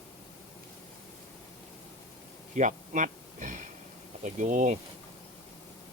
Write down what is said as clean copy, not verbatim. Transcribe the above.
เชือกมัด แล้วก็โยง